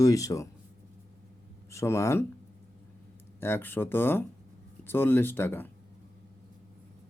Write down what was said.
200 সমান 140 টাকা।